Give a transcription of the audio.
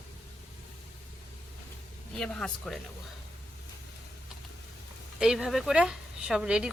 দিয়ে ভাঁজ করে নেব। এইভাবে করে সব রেডি।